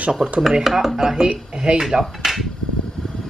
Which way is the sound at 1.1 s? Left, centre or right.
Right.